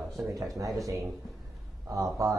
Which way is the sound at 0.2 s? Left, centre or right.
Right.